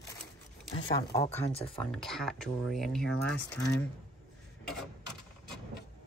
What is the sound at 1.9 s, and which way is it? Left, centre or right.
Speech, centre.